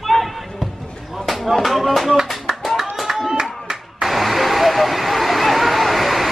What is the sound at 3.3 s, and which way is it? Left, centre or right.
Clapping, right.